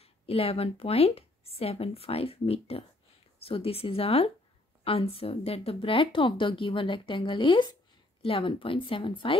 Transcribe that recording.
11.75 meter. So this is our answer, that the breadth of the given rectangle is 11.75.